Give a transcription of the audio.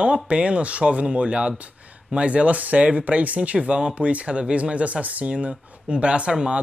Não apenas chove no molhado, mas ela serve para incentivar uma polícia cada vez mais assassina, um braço armado.